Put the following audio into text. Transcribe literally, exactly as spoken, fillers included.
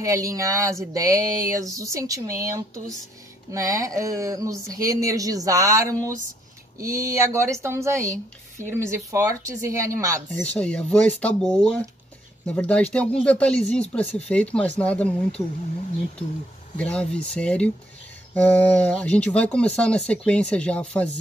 Realinhar as ideias, os sentimentos, né? Uh, nos reenergizarmos. E agora estamos aí, firmes e fortes e reanimados. É isso aí, a van está boa. Na verdade tem alguns detalhezinhos para ser feito, mas nada muito, muito grave e sério. Uh, a gente vai começar na sequência já a fazer.